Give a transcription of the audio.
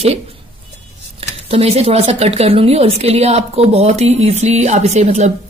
तो मैं इसे थोड़ा सा कट कर लूंगी और इसके लिए आपको बहुत ही ईजिली आप इसे मतलब।